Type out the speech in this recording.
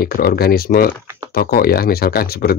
Mikroorganisme toko ya, misalkan seperti.